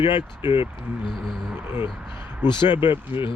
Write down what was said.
У себе.